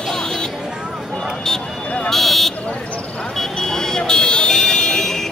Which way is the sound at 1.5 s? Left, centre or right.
Centre.